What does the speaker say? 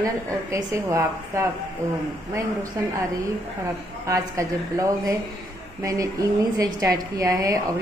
और कैसे हो आप सब। तो मैं हूँ रोशन आरिफ और आज का जो ब्लॉग है मैंने इवनिंग से स्टार्ट किया है और।